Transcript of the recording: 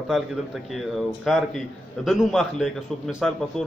هسپتال کې دلته کې کار کوي، د ده نوم اخلي. که څوک مثال په طور.